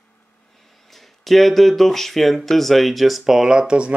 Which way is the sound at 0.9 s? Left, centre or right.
Centre.